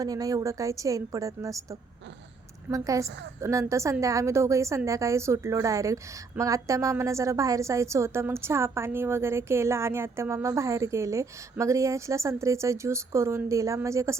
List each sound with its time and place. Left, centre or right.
0.0 s a woman's voice: right
2.7 s a woman's voice: right